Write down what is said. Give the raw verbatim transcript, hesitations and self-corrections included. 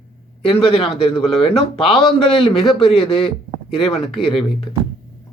என்பதை நாம் தெரிந்து கொள்ள வேண்டும். பாவங்களில் மிகப்பெரியது இறைவனுக்கு இணை வைப்பது.